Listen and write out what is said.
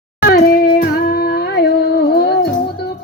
રે આયો.